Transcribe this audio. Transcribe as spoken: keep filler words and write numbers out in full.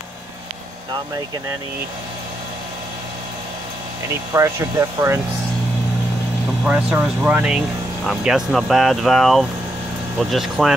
Not making any, any pressure difference. Compressor is running. I'm guessing a bad valve. We'll just clamp.